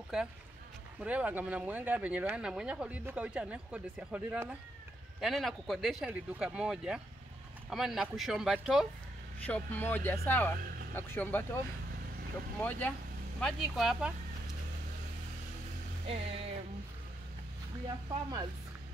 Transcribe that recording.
Murebanga muna mwenga amenyelwana mwenyakho liduka wicha nekhukodesiakho lilala, yani nakukodesha liduka moja ama nakushomba to shop moja, sawa? Nakushomba to shop moja. Maji iko hapa. We are farmers.